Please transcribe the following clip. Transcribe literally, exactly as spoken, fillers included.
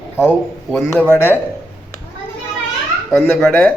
ഔ, ഒന്ന് ഇവിടെ, ഒന്ന് ഇവിടെ.